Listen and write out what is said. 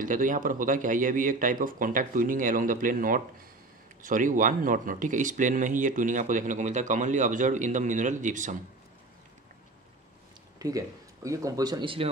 मिलता है। तो यहाँ पर होता क्या है, यह भी एक type of contact twinning along the plane not sorry 1 not not, ठीक है। इस प्लेन में ही ये ट्विनिंग आपको देखने को मिलता है। Commonly observe in the mineral gypsum, ठीक है। ये कंपोजिशन इसलिए मैं